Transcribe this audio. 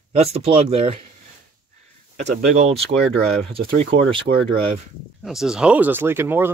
That's the plug there. That's a big old square drive. It's a 3/4 square drive. That's this hose that's leaking more than